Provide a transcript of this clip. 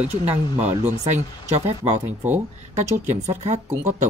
Chức năng mở luồng xanh cho phép vào thành phố. Các chốt kiểm soát khác cũng có tổng.